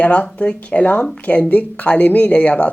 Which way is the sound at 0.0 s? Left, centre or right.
Left.